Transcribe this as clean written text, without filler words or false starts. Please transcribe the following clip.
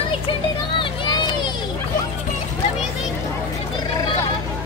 I turned it on! Yay! The music.